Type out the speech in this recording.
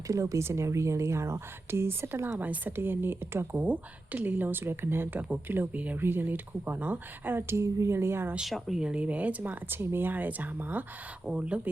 ပြုလုပ်ပေးခြင်းတဲ့ reading လေးကတော့ဒီ17လပိုင်း17ရက်နေ့အတွက်ကိုတစ်လေးလုံးဆိုတဲ့ဂဏန်းအတွက်ကိုပြုလုပ်ပေးတဲ့ reading လေးတစ်ခုပေါ့နော်အဲ့တော့ဒီ reading လေးကတော့ short reading လေးပဲ။ကျွန်မအချိန်မရတဲ့ကြားမှာဟိုလုပ်ပေး။